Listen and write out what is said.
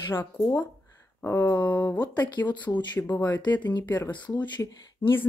Жако. Вот такие вот случаи бывают. И это не первый случай. Не